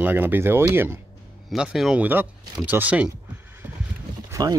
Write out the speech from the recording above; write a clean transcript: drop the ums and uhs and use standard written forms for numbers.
Not gonna be the OEM. Nothing wrong with that. I'm just saying. Fine.